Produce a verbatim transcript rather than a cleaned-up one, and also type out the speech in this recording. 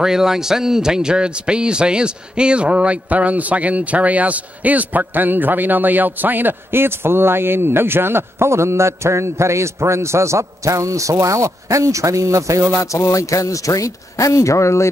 Three lengths, Endangered Species. He's right there in second. Terry S. Is parked and driving on the outside. It's Flying Notion. Followed in the turn, Petty's Princess, Uptown Swell. And trailing the field, that's Lincoln Street. And your leader.